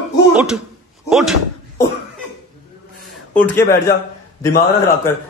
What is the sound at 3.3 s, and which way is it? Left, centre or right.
Speech, centre.